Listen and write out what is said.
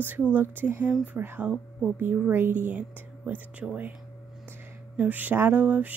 Those who look to him for help will be radiant with joy. No shadow of